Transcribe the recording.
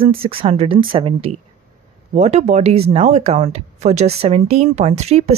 670. Water bodies now account for just 17.3%